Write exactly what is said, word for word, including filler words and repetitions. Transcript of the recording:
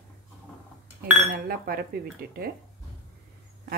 இது நல்லா பரப்பி விட்டுட்டு.